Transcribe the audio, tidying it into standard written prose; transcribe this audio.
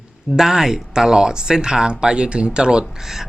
ได้ตลอดเส้นทางไปจนถึงจรด